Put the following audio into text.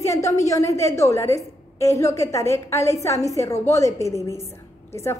600 millones de dólares es lo que Tarek El Aissami se robó de PDVSA. Esa